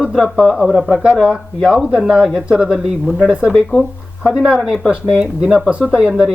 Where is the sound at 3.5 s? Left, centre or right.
Centre.